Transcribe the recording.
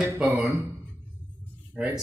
Hip bone, right?